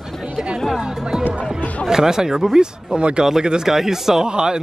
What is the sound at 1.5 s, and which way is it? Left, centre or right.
Chatter, left.